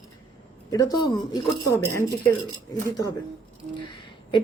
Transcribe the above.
এটা তো ই করতে হবে, অ্যান্টিকের ই দিতে হবে।